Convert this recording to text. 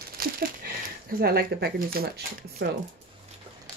Because I like the packaging so much. So.